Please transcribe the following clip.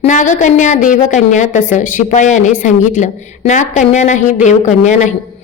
नागकन्या देवकन्या तसं शिपायाने सांगितलं. नागकन्या नाही, देवकन्या नाही.